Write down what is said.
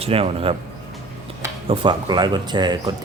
Channel นะครับ ก็ฝากกดไลค์กดแชร์กด